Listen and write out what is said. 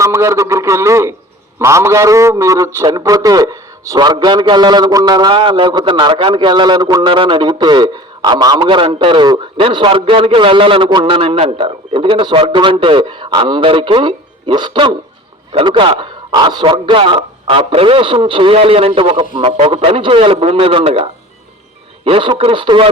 మామగారి దగ్గరికి వెళ్ళి, మామగారు మీరు చనిపోతే స్వర్గానికి వెళ్ళాలనుకున్నారా లేకపోతే నరకానికి వెళ్ళాలనుకున్నారా అని అడిగితే ఆ మామగారు అంటారు, నేను స్వర్గానికి వెళ్ళాలనుకుంటున్నానండి అంటారు. ఎందుకంటే స్వర్గం అంటే అందరికీ ఇష్టం కనుక ఆ స్వర్గ ఆ ప్రవేశం చేయాలి అని అంటే ఒక పని చేయాలి భూమి మీద ఉండగా. యేసుక్రీస్తు వారు.